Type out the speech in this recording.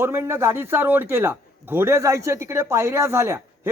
गव्हर्नमेंटनं गाडीचा रोड केला, घोडे जायचे तिकडे पायऱ्या झाल्या. हे.